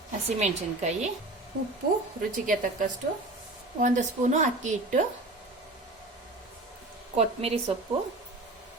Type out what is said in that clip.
ಹಸಿಮೆಣಸಿನ್ಕಾಯಿ, ಉಪ್ಪು ರುಚಿಗೆ ತಕ್ಕಷ್ಟು, 1 ಸ್ಪೂನು ಅಕ್ಕಿ ಹಿಟ್ಟು, ಕೊತ್ತಂಬರಿ ಸೊಪ್ಪು.